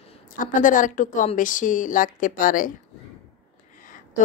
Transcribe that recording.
আপনাদের আরেকটু কম বেশি লাগতে পারে। তো।